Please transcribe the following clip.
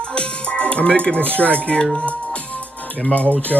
I'm making this track here in my hotel.